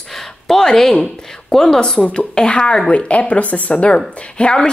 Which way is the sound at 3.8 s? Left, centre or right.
Left.